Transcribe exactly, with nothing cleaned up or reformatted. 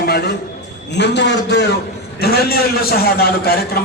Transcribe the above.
ಮಾಡಿ ಮುಂದುವರೆದು ದೆಹಲಿಯಲ್ಲೂ ಸಹ ನಾನು ಕಾರ್ಯಕ್ರಮ.